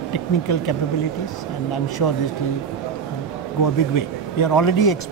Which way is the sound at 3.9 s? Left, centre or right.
Left.